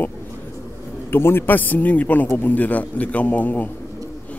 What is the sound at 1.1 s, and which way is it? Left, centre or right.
A man's voice, left.